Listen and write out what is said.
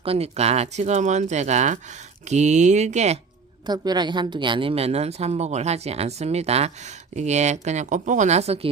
거니까 지금은 제가 길게 특별하게 한두 개 아니면은 삽목을 하지 않습니다. 이게 그냥 꽃 보고 나서.